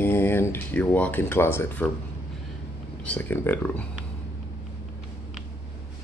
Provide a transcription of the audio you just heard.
And your walk-in closet for the second bedroom.